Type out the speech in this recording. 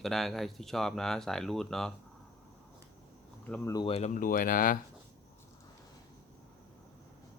ก็ได้ใครที่ชอบนะ สายรูดเนาะ ร่ำรวยร่ำรวยนะ